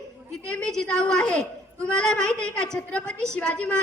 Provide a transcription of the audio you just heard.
तिथे मी जिजाऊ आहे. तुम्हाला माहित आहे का, छत्रपती शिवाजी महाराज.